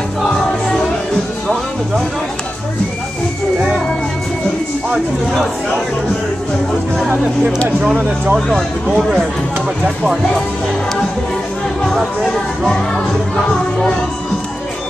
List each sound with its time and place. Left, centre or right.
0.2 s music: centre
7.9 s speech: right
8.5 s speech: centre
12.2 s speech: centre